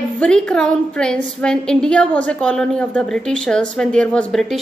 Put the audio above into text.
Every crown prince, when India was a colony of the Britishers, when there was British